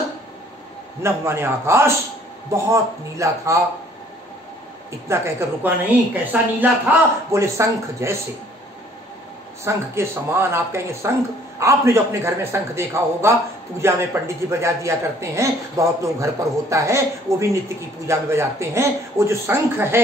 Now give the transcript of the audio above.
नभ माने आकाश, बहुत नीला था। इतना कहकर रुका नहीं, कैसा नीला था? बोले शंख जैसे, शंख के समान। आप कहेंगे शंख, आपने जो अपने घर में शंख देखा होगा, पूजा में पंडित जी बजा दिया करते हैं, बहुत लोग घर पर होता है, वो भी नित्य की पूजा में बजाते हैं। वो जो शंख है।